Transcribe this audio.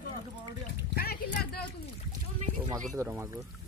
ও মাগুর ধরো, মাগুর।